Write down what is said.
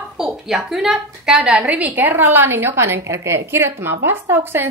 Lappu ja kynä. Käydään rivi kerrallaan, niin jokainen kerkee kirjoittamaan vastauksensa.